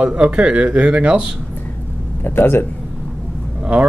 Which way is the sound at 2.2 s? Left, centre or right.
Left.